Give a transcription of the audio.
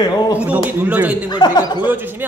구독이 눌러져 있는 걸 저에게 보여주시면.